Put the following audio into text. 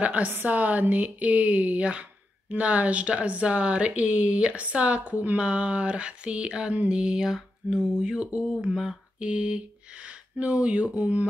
Asani iya Najda azar iya saku marahthi ania nuyu uma i nuyu uma.